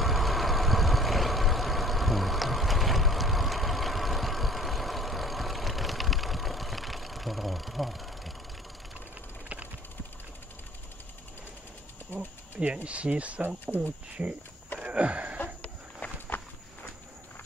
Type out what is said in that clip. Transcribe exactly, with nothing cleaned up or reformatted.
嗯。哦，阎锡山故居。